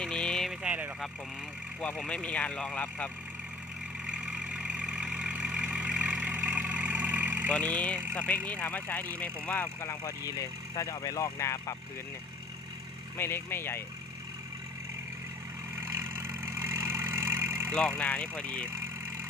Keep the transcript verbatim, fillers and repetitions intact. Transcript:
ที่นี้ไม่ใช่เลยหรอกครับ ผมกลัวผมไม่มีงานรองรับครับ ตัวนี้สเปคนี้ถามว่าใช้ดีไหมผมว่ากำลังพอดีเลย ถ้าจะเอาไปลอกนาปรับพื้นเนี่ย ไม่เล็กไม่ใหญ่ ลอกนานี่พอดี